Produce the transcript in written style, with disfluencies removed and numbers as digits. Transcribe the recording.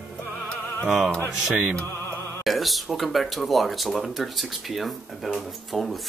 Oh, shame. Guys, welcome back to the vlog. It's 11:36 p.m. I've been on the phone with